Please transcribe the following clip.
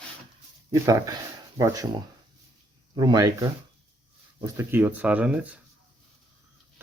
І так, бачимо румейка. Ось такий от саджанець.